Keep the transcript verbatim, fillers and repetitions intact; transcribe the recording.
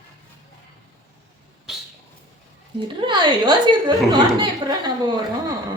இருடா, யோசிக்கிறது நோண்டினா எப்படிடா ஞாபகம் வரும்?